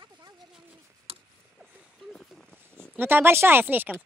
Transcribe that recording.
Ну, там большая слишком.